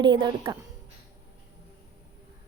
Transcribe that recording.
ചെയ്ത് കൊടുക്കാം.